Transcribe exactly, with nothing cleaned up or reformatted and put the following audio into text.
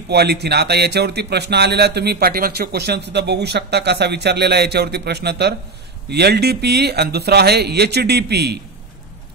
Polythene. आता याच्यावरती प्रश्न आलेला आहे, तुम्ही पाठीमागचे क्वेश्चन सुद्धा बघू शकता कसा विचारलेला आहे याच्यावरती प्रश्न. तर L D P आणि दुसरा आहे H D P.